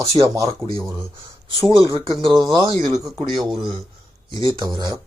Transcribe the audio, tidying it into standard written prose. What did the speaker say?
ராசியாக மாறக்கூடிய ஒரு சூழல் இருக்குங்கிறது தான் இதில் இருக்கக்கூடிய ஒரு இதே தவிர.